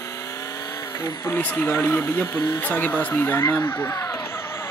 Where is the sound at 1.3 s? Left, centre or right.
Left.